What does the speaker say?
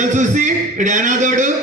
చూసి వీడు యానాదోడు.